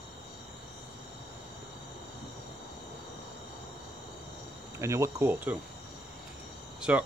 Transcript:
And you look cool too. So